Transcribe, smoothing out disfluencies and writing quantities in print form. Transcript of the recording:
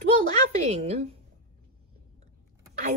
While laughing. I